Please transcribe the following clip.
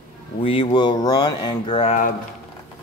We will run and grab.